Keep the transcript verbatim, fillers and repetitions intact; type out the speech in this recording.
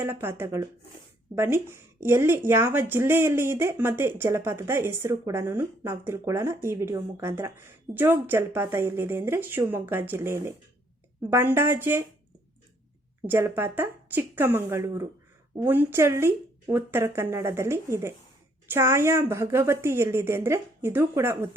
ಜಲಪಾತಗಳು. ಬನ್ನಿ, ಎಲ್ಲಿ ಯಾವ ಜಿಲ್ಲೆಯಲ್ಲಿ ಇದೆ ಮತ್ತು ಜಲಪಾತದ ಹೆಸರು ಕೂಡ ನಾವು ತಿಳ್ಕೊಳ್ಳೋಣ ಈ ವಿಡಿಯೋ ಮುಖಾಂತರ. ಜೋಗ್ ಜಲಪಾತ ಎಲ್ಲಿದೆ ಅಂದರೆ ಶಿವಮೊಗ್ಗ ಜಿಲ್ಲೆಯಲ್ಲಿ. ಬಂಡಾಜೆ ಜಲಪಾತ ಚಿಕ್ಕಮಗಳೂರು. ಉಂಚಳ್ಳಿ ಉತ್ತರ ಕನ್ನಡದಲ್ಲಿ ಇದೆ. ಛಾಯಾ ಭಗವತಿ ಎಲ್ಲಿದೆ ಅಂದರೆ ಇದು ಕೂಡ ಉತ್ತರ.